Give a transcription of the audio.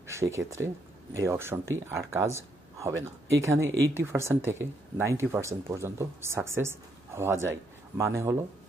সেক্ষেত্রে এই অপশনটি আর কাজ হবে না। এখানে 80% থেকে 90% পর্যন্ত সাকসেস হওয়া যায়, মানে হলো।